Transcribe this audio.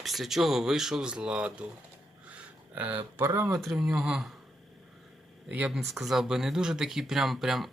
Після чого вийшов з ладу. Параметри в нього, я б не сказав би, не дуже такі прям.